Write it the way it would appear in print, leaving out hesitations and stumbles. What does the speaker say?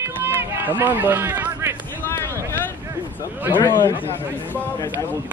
Come on, buddy. Come on.